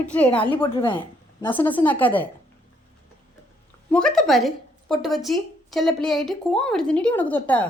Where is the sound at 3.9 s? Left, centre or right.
Centre.